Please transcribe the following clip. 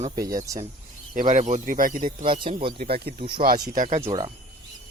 পেয়ে যাচ্ছেন। এবারে বদ্রি পাখি দেখতে পাচ্ছেন, বদ্রি পাখি 280 টাকা জোড়া।